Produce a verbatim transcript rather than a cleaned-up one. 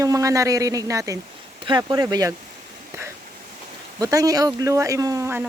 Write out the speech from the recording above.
Yung mga naririnig natin. Pure bayag. Butang og luwa imong ano.